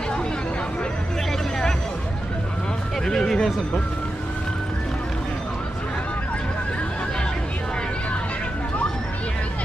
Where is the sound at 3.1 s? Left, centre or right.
Centre.